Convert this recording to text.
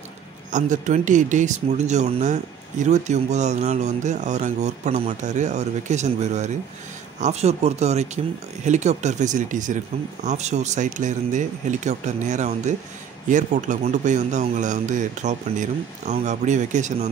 அந்த 28 டேஸ் முடிஞ்ச உடனே 29வது நாள் வந்து அவர் அங்கே ஒர்க் பண்ண மாட்டார், அவர் வெக்கேஷன் போயிடுவார். ஆஃப்ஷோர் பொறுத்த வரைக்கும் ஹெலிகாப்டர் ஃபெசிலிட்டிஸ் இருக்கும். ஆஃப்ஷோர் சைட்டில் இருந்தே ஹெலிகாப்டர் நேராக வந்து ஏர்போர்ட்டில் கொண்டு போய் வந்து அவங்கள வந்து ட்ராப் பண்ணிடும். அவங்க அப்படியே வெக்கேஷன்.